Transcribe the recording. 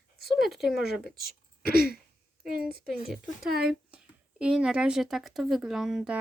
W sumie tutaj może być. Więc będzie tutaj. I na razie tak to wygląda.